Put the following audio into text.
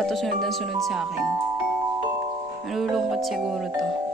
Ito sunod na sunod sa akin. Malulungkot siguro to.